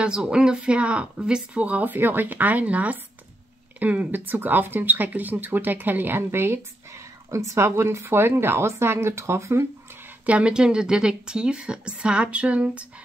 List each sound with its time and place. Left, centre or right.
0.0 s a woman's voice: centre
1.9 s speech: right
10.2 s a woman's voice: right